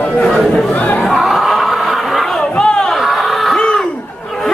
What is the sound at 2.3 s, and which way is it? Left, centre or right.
Chatter, centre.